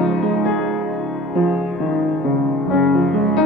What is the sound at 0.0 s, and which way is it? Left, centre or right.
Music, centre.